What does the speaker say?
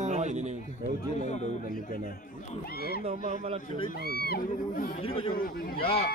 Nawa inene. Kauti na ndo unanuka na.